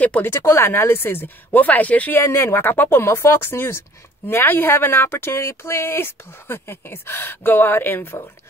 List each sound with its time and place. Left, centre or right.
0.0 s speech: centre
0.3 s speech: left
2.2 s speech: left